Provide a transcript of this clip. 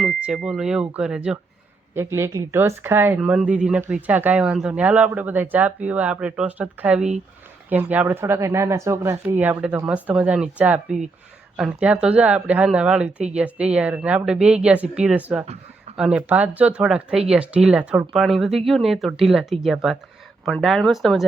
જ છે, બોલો એવું કરે. જો એકલી એકલી ટોસ ખાય ને મન દીધી નકરી ચા. કાંઈ વાંધો નહીં, હાલો આપણે બધા ચા પીવા. આપણે ટોસ નથી ખાવી, કેમ કે આપણે થોડા કાંઈ નાના છોકરા છીએ, આપણે તો મસ્ત મજાની ચા પીવી. અને ત્યાં તો જો આપણે હાના વાળી થઈ ગયા છે તૈયાર, અને આપણે બે ગયા છીએ પીરસવા. અને ભાત જો થોડાક થઈ ગયા છે ઢીલા, થોડુંક પાણી વધી ગયું ને તો ઢીલા થઈ ગયા ભાત, પણ દાળ મસ્ત મજા.